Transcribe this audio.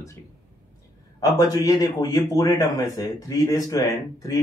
3। अब बच्चों ये देखो, ये पूरे टर्म में से 3 raise to n, 3।